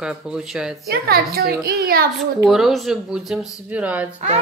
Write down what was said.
Какая получается. Я хочу, и я буду. Скоро уже будем собирать. Да.